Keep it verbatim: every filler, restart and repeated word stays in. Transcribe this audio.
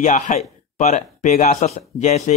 है पर पेगासस जैसे।